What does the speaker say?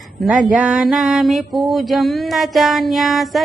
న జానామి పూజం న చాన్యాస.